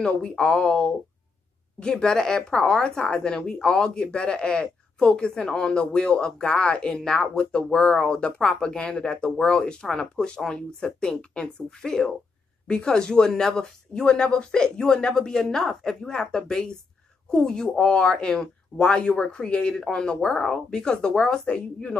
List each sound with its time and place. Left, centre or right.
0.0 s speech: centre